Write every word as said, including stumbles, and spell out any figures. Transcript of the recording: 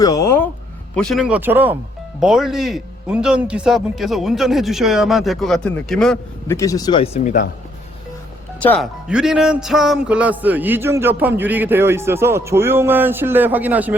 보시는 것처럼 멀리 운전기사분께서 운전해 주셔야만 될 것 같은 느낌을 느끼실 수가 있습니다. 자, 유리는 차음 글라스 이중 접합 유리가 되어 있어서 조용한 실내 확인하시면.